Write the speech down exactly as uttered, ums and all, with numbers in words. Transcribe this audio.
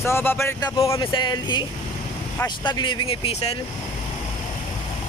So, babalik na po kami sa L E. Hashtag living epistle.